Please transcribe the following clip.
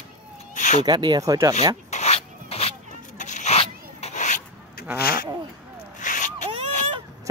Thì cát đi khỏi trợn nhé. Đó.